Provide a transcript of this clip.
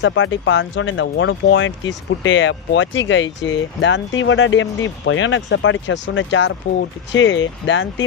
સપાટી 599.30 ફૂટે પહોંચી ગઈ છે. દાંતીવાડા ડેમની ભયાનક સપાટી 604 ફૂટ છે. દાંતી.